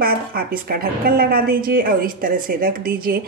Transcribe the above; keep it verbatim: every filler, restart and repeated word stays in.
बाद आप इसका ढक्कन लगा दीजिए और इस तरह से रख दीजिए।